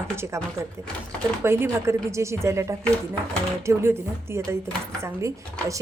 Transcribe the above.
बाकीचे कामं करते. तर पहिली भाकर मी जे शिजायला टाकली होती ना, ठेवली होती ना, ती आता इथे मस्त चांगली.